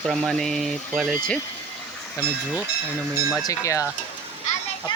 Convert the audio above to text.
પ્રમાણે પડે છે. તમે જુઓ, એનો મહિમા છે કે આ.